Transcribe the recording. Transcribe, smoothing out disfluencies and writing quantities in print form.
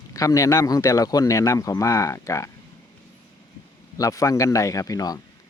คำแนะนำของแต่ละคนแนะนำเข้ามากะรับฟังกันได้ครับพี่น้อง